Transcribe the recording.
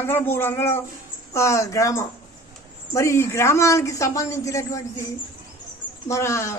300 గ్రామం. మరి ఈ గ్రామానికి సంబంధించినటువంటి మన